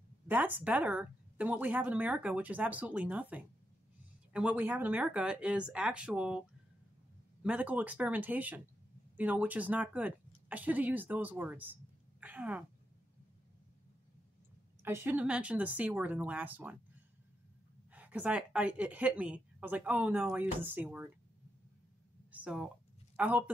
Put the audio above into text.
That's better than what we have in America, which is absolutely nothing. And what we have in America is actual medical experimentation, which is not good. I should have used those words. I shouldn't have mentioned the C word in the last one, because it hit me. I was like, oh no, I used the C word. So I hope